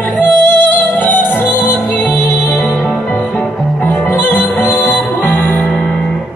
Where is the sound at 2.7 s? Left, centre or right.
Centre.